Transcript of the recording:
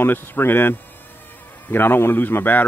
On this to spring it in. Again, I don't want to lose my battery.